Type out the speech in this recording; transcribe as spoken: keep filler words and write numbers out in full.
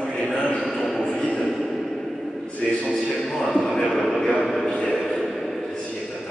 Les linges au tombeau vide, c'est essentiellement à travers le regard de Pierre qui s'y est attardé.